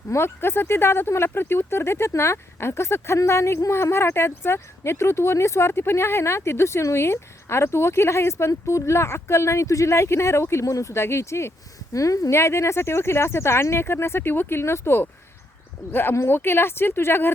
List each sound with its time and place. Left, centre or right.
0.1 s speech: left